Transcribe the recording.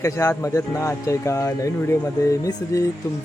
कशा आहात? मजेत ना? आजच्या एका नवीन व्हिडिओमध्ये मी सुजित.